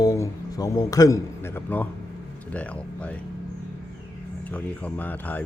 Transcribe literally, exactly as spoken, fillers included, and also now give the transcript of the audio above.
งสองโมงครึ่งนะครับเนาะจะได้ออกไป ช่วงนี้เขามาถ่าย